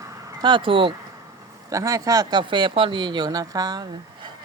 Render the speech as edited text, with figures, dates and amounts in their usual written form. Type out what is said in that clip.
ถ้าถูก จะให้ค่ากาแฟพ่อลีอยู่นะคะ